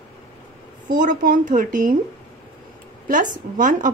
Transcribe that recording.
4 upon 13 plus 1.